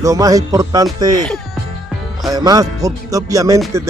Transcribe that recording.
Lo más importante, además, obviamente,